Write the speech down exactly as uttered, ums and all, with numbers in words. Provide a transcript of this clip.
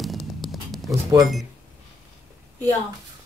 Gospodni. Ja.